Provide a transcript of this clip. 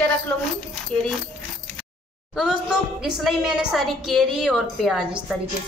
रख लूँगी केरी। तो दोस्तों इसलिए मैंने सारी केरी और प्याज इस तरीके से।